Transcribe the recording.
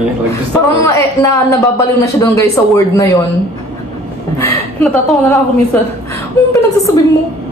Like just Parang nababaliw na siya doon, guys, sa word na yon. Natatawa na lang ako minsan. Anong pinagsasabi mo?